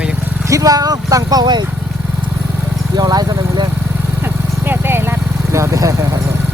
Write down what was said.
คิดว่าเอ้าตั้งเป้าไว้เดียวไลฟ์สนามมือแรง แล้วแต่รัฐ แล้วแต่